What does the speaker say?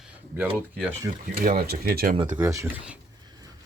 Bialutki, jaśniutki Janeczek, nie ciemny, tylko jaśniutki.